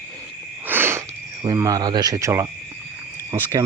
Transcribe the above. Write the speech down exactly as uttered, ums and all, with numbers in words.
ওই মার আদেশে চলা। আজকে।